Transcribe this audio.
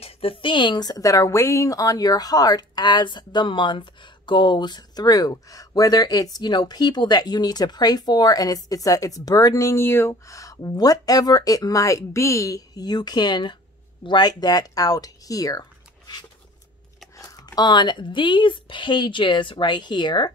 The things that are weighing on your heart as the month goes through, whether it's, you know, people that you need to pray for and it's burdening you, whatever it might be, you can write that out here. On these pages right here,